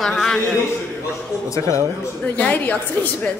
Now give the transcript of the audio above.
Haren. Wat zeg je nou? Dat jij die actrice bent.